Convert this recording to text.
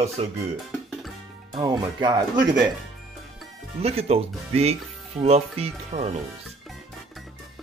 So good. Oh my God, look at that. Look at those big fluffy kernels.